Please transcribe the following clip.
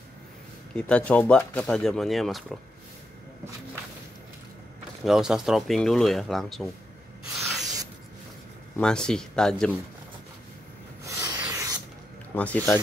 Kita coba ketajamannya Mas Bro. Nggak usah stropping dulu ya, langsung. Masih tajam. Masih tajam.